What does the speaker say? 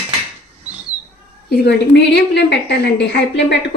ఇదిగోండి, medium flame పెట్టాలండి, high flame.